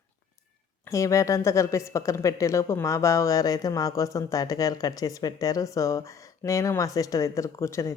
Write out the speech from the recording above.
ఈ బ్యాటర్ అంతా కలిపేసి పక్కన పెట్టేలోపు మా బావగారు అయితే మా కోసం తాటికాయలు కట్ చేసి పెట్టారు. సో నేను మా సిస్టర్ ఇద్దరు కూర్చొని.